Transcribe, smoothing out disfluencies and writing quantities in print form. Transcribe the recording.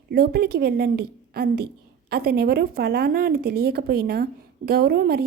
లోపలికి వెళ్ళండి అంది. అతనెవరో ఫలానా అని తెలియకపోయినా గౌరవ.